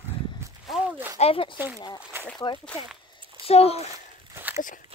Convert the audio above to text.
All of them. I haven't seen that before. Okay. So, let's.